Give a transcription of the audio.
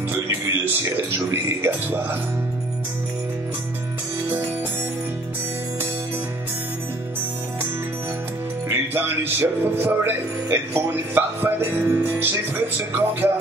Tenue de siège obligatoire. Lutin, luciole, feu follet, et faux des farfadets, sifflet de ce grand.